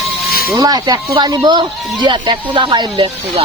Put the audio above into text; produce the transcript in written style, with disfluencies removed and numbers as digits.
না পেট পূজা নিব দিয়া পেট পূজা পাইম, পেট পূজা।